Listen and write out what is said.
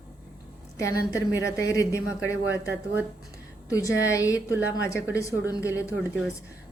त्यानंतर मीराताई रिद्धिमाकडे वळतात व तुझ्या आई तुला माझ्याकडे सोडून गेले थोडे दिवस.